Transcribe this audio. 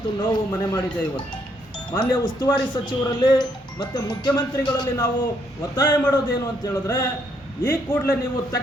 ನೋವು ಮನೆ ಮಾಡಿದೆ ಇವತ್ತು. ಮಾನ್ಯ ಉಸ್ತುವಾರಿ ಸಚಿವರಲ್ಲಿ ಮತ್ತು ಮುಖ್ಯಮಂತ್ರಿಗಳಲ್ಲಿ ನಾವು ಒತ್ತಾಯ ಮಾಡೋದೇನು ಅಂತ ಹೇಳಿದ್ರೆ, ಈ ಕೂಡಲೇ ನೀವು.